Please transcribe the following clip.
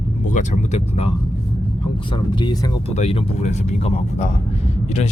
뭐가 잘못됐구나. 한국 사람들이 생각보다 이런 부분에서 민감하구나. 이런.